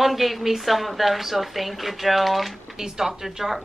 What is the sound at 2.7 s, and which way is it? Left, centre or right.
Speech, centre.